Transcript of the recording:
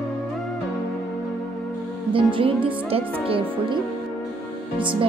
Then read the steps carefully. It's better.